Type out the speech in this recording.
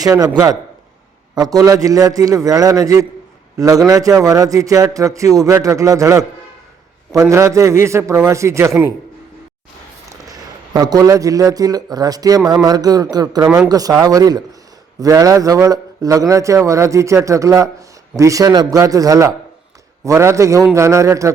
भीषण अपघात. अकोला जिल्ह्यातील व्याळानजीक लग्नाच्या वरातीच्या ट्रकची उभ्या ट्रकला धडक, 15 ते 20 प्रवासी जखमी. अकोला जिल्ह्यातील राष्ट्रीय महामार्ग क्रमांक 6वरील व्याळाजवळ लग्नाच्या वरातीच्या ट्रकला भीषण अपघात झाला. वरात घेऊन जाणाऱ्या ट्रक.